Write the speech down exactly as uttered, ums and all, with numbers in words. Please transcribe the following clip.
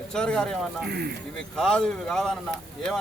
HR గారు ఏమన్నా ఇవి కాదు, ఇవి కాదన్నా ఏమన్నా.